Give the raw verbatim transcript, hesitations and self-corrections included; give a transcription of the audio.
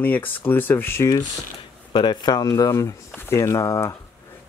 Exclusive shoes, but I found them in uh,